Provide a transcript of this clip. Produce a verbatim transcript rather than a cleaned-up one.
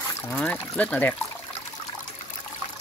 Đấy, rất là đẹp.